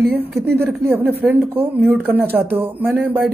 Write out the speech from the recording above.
लिए कितनी देर के लिए अपने फ्रेंड को म्यूट करना चाहते हो। मैंने बाय।